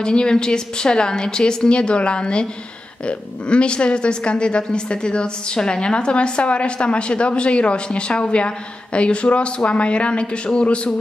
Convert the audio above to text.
Nie wiem, czy jest przelany, czy jest niedolany. Myślę, że to jest kandydat niestety do odstrzelenia. Natomiast cała reszta ma się dobrze i rośnie. Szałwia już urosła, majeranek już urósł.